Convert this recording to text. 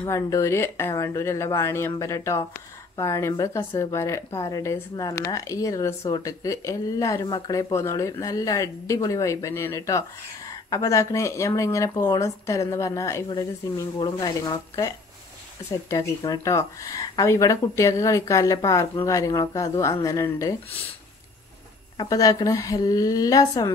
വണ്ടൂരല്ല, വാണിയമ്പലം കേട്ടോ. വാണിയമ്പലം കസവ് പാരഡൈസ് എന്ന് പറഞ്ഞാൽ ഈ ഒരു റിസോർട്ടിക്ക് എല്ലാവരും മക്കളെ പോന്നോളൂ. നല്ല അടിപൊളി വൈബ് തന്നെയാണ് കേട്ടോ. അപ്പോൾ അതാക്കണേ നമ്മളിങ്ങനെ പോണ സ്ഥലം എന്ന് പറഞ്ഞാൽ ഇവിടെ ഒരു സ്വിമ്മിങ് പൂളും കാര്യങ്ങളൊക്കെ സെറ്റാക്കിക്കണം കേട്ടോ. അപ്പോൾ ഇവിടെ കുട്ടികൾക്ക് കളിക്കാനുള്ള പാർക്കും കാര്യങ്ങളൊക്കെ അതും അങ്ങനെ ഉണ്ട്. അപ്പോൾ ഇതാക്കണ എല്ലാ.